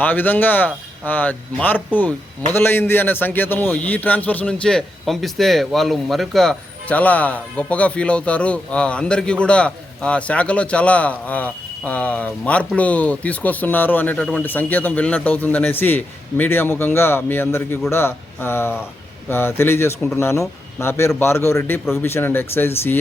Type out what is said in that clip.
ఆ విధంగా మార్పు మొదలైంది అనే సంకేతము ఈ ట్రాన్స్ఫర్స్ నుంచే పంపిస్తే వాళ్ళు మరొక చాలా గొప్పగా ఫీల్ అవుతారు. అందరికీ కూడా ఆ శాఖలో చాలా మార్పులు తీసుకొస్తున్నారు అనేటటువంటి సంకేతం వెళ్ళినట్టు అవుతుందనేసి మీడియా ముఖంగా మీ అందరికీ కూడా తెలియజేసుకుంటున్నాను. నా పేరు Bhargav Reddy, prohibition and excise CA.